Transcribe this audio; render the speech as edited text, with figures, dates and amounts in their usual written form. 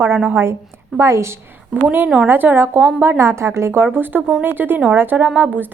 করানো হয়। 22, ভ্রূণের নড়াচড়া কম বা না থাকলে, গর্ভস্থ ভ্রূণের যদি নড়াচড়া মা বুঝতে